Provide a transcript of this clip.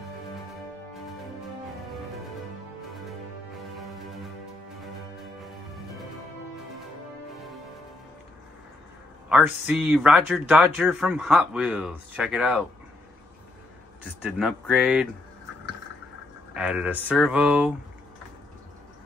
RC Roger Dodger from Hot Wheels. Check it out. Just did an upgrade, added a servo.